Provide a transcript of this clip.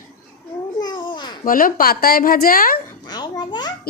বলো পাতায় ভাজা।